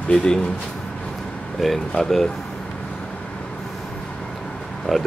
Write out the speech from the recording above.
Bedding and other.